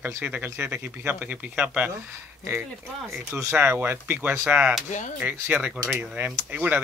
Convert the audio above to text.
Calceta, calceta, jipijapa, jipijapa, Tuzagua, Picoazá, sí ha recorrido.